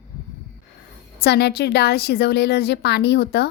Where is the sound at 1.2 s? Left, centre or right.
Left.